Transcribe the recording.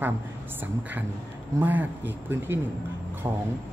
ความสำคัญมากอีกพื้นที่หนึ่งของ